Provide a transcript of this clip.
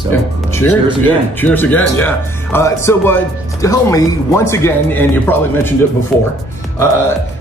So yeah. Cheers again. Cheers again, yeah. So tell me once again, and you probably mentioned it before,